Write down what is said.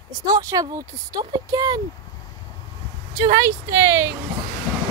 It's not shoveled to stop again. To Hastings!